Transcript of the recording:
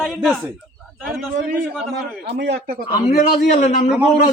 দেশে। আমি একটা কথা আপনি রাজি হলেন, আপনি বউ।